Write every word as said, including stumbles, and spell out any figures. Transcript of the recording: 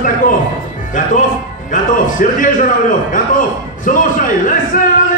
Таков. Готов? Готов. Сергей Журавлев. Готов. Слушай, listen.